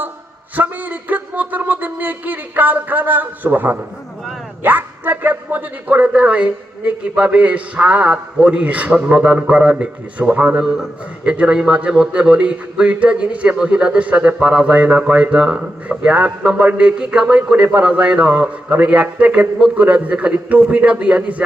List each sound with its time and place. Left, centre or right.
0.5 s a man's voice: right